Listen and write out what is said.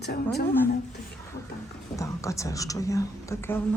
Це в мене таке отак. Так, а це що є таке в нас?